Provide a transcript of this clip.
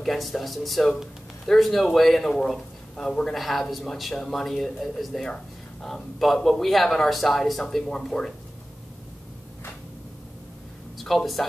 Against us. And so there's no way in the world we're going to have as much money as they are. But what we have on our side is something more important. It's called the